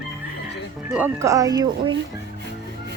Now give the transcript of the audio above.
Luag kaayo uy.